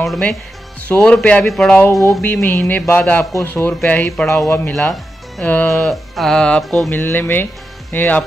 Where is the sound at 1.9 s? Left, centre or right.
Left.